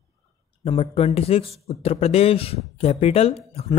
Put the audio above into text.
Number 26 Uttar Pradesh, capital Lucknow.